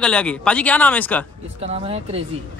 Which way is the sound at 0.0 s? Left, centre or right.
Centre.